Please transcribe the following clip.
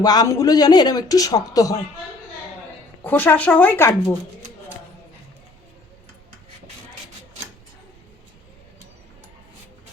আমগুলো যেন এরকম একটু শক্ত হয়, খোসা সহই কাটবো।